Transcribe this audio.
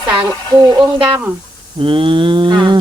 สร้างปู่องค์ดำ ค่ะ